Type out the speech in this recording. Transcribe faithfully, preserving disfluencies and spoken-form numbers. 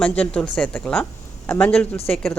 மஞ்சள் தூள் சேர்த்துக்கலாம். மஞ்சள் தூள் சேர்க்குறது.